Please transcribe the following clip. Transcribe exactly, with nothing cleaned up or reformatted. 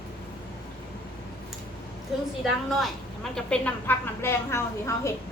ถึงสีดังน้อย มันก็เป็นน้ำพักน้ำแรงเฮาที่เฮาเฮ็ด